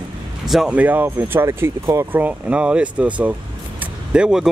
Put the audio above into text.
Jump me off and try to keep the car crunk and all that stuff. So that what